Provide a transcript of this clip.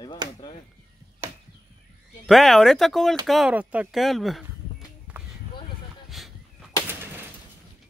Ahí van otra vez. Ve, ahorita con el cabro está aquel, ve.